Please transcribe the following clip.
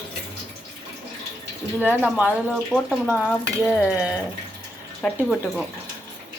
இதில் நம்ம அதில் போட்டோம்னா அப்படியே கட்டிப்பட்டுக்கும்.